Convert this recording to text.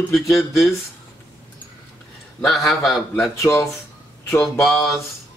Duplicate this. Now I have like 12 bars.